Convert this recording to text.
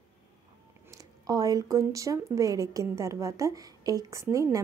Oil కొంచెం వేడెక్కిన తర్వాత ఎగ్స్ని.